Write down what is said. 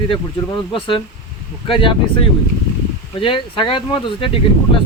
त्या खुर्चीवर माणूस बसन, मग कधी आपली सही होईल. म्हणजे सगळ्यात महत्त्वाचं त्या ठिकाणी कुठला.